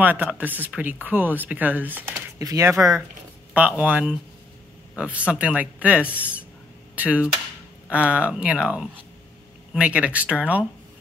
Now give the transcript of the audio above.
I thought this is pretty cool is because if you ever bought one of something like this to, you know, make it external,